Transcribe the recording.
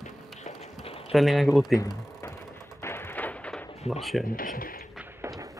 Taling ang uting. Not sure, not sure.